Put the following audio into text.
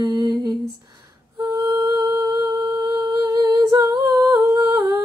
Eyes, all.